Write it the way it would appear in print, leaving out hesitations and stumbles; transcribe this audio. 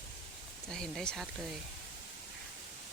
จะเห็นได้ชัดเลย